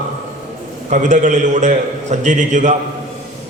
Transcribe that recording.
കവിതകളിലൂടെ സഞ്ചരിക്കുക.